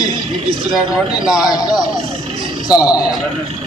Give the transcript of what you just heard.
మీకు ఇస్తున్నటువంటి నా యొక్క సలహా.